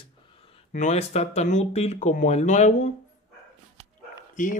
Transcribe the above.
No está tan útil como el nuevo. Y